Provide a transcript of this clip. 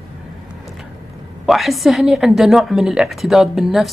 وأحس هني عنده نوع من الاعتداد بالنفس.